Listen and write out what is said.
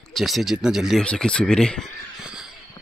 जैसे जितना जल्दी हो सके सवेरे।